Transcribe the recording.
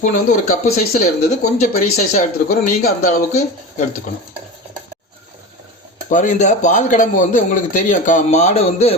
Spoon வந்து ஒரு cup சைஸில் இருந்தது, கொஞ்சம் பெரிய சைஸாக எடுத்துருக்குறோம். நீங்கள் அந்த அளவுக்கு எடுத்துக்கணும். பாருங்க, இந்த பால் கடம்பு வந்து உங்களுக்கு தெரியும், மாடு வந்து